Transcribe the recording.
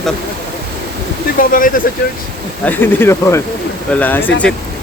Hindi ba makita sa church? Ay, hindi naman. Wala. Sitsit.